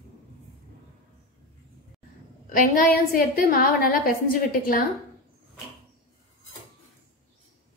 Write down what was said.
வெங்காயம் சேர்த்து மாவை நல்லா பிசைஞ்சு விட்டுக்கலாம்.